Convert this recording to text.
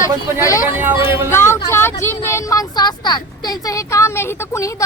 पण या ठिकाणी अवेलेबल. गावच्या जी मेन माणसं असतात त्यांचं हे काम आहे. इथं कुणीही.